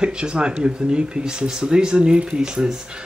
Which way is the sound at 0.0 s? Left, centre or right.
Right.